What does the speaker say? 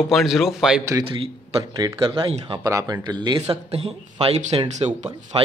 0.0533 पर ट्रेड कर रहा है। यहाँ पर आप एंट्री ले सकते हैं। 5 सेंट से ऊपर, 5।